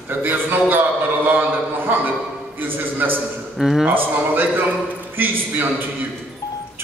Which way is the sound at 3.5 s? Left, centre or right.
Centre.